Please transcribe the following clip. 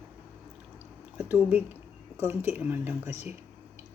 At tubig, kaunti naman lang kasi.